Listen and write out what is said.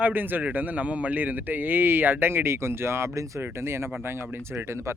அப்படின்னு சொல்லிட்டு வந்து நம்ம மல்லி இருந்துட்டு ஏய் அடங்கடி கொஞ்சம் அப்படின்னு சொல்லிட்டு வந்து என்ன பண்ணுறாங்க அப்படின்னு சொல்லிட்டு வந்து.